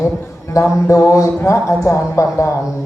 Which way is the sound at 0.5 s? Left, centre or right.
Left.